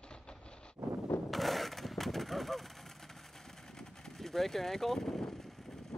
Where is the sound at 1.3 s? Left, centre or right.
Centre.